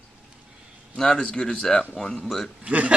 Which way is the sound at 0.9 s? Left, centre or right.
Centre.